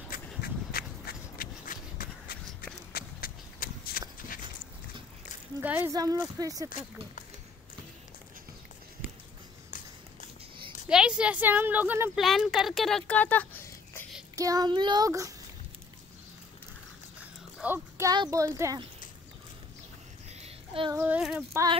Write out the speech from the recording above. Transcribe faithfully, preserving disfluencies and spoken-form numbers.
Guys हम लोग फिर से थक गए। गाइस जैसे हम लोगों ने प्लान करके रखा था कि हम लोग ओ क्या बोलते हैं पहाड़।